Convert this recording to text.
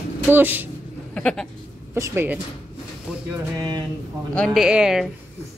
Push. Push ba yun? Put your hand on On the air.